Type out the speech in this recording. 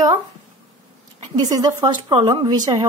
This is the first problem which I have.